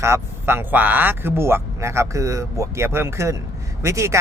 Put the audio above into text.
ครับฝั่งขวาคือบวกนะครับ คือบวกเกียร์เพิ่มขึ้น วิธีการ